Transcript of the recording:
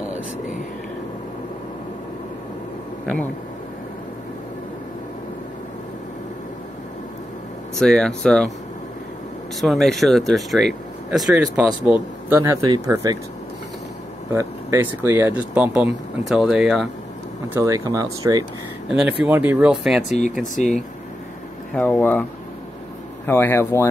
Let's see. Come on. So yeah, so just want to make sure that they're straight. As straight as possible. Doesn't have to be perfect. But basically, yeah, just bump them until they come out straight. And then if you want to be real fancy, you can see how I have one.